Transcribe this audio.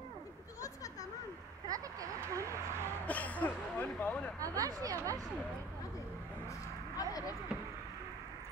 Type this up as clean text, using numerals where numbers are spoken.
Avaši, avaši.